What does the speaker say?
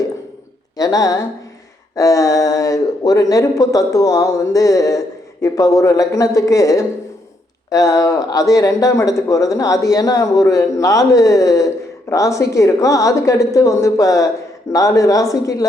ஏன்னா ஒரு நெருப்பு தத்துவம் வந்து இப்போ ஒரு லக்னத்துக்கு அதே ரெண்டாம் இடத்துக்கு வருதுன்னா அது ஏன்னா ஒரு 4 ராசிக்கு இருக்கும். அதுக்கடுத்து வந்து இப்போ 4 ராசிக்கு இல்லை.